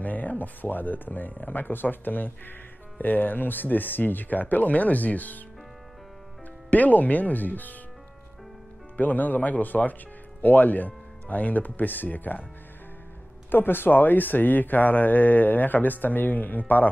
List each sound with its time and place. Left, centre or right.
0.0 s speech: left
6.7 s speech: left
8.9 s speech: left
13.5 s speech: left